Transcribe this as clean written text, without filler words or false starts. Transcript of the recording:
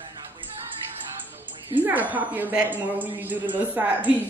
You gotta pop your back more when you do the little side piece.